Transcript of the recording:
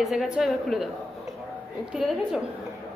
এসে গেছো, এবার খুলে দাও। উঠতে দেখেছো?